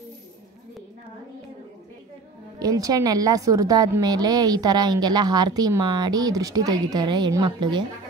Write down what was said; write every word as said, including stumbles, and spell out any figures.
ಎಳ್ಚೆಣ್ಣೆಲ್ಲ ಸುರಿದಾದ್ಮೇಲೆ ಈ ಥರ ಹಿಂಗೆಲ್ಲ ಆರತಿ ಮಾಡಿ ದೃಷ್ಟಿ ತೆಗಿತಾರೆ ಹೆಣ್ಮಕ್ಳಿಗೆ.